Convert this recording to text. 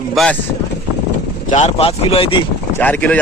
बस 4-5 किलो आहे ती, 4 किलो.